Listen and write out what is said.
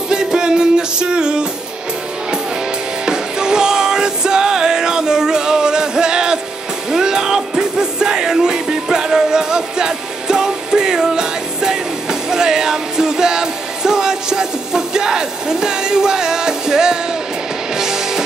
Sleeping in your shoes. The warning sign on the road ahead. A lot of people saying we be better off dead. Don't feel like Satan, but I am to them. So I try to forget in any way I can.